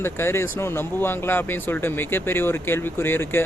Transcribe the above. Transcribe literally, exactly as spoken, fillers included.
இந்த கதிரேசனும் நம்புவாங்களா அப்படின்னு சொல்லிட்டு மிகப்பெரிய ஒரு கேள்விக்குறி இருக்கு.